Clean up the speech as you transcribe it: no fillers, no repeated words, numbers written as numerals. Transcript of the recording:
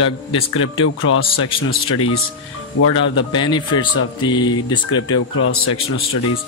Descriptive cross-sectional studies. What are the benefits of the descriptive cross-sectional studies?